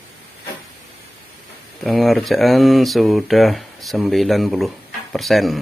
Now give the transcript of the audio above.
Pengerjaan sudah 90%.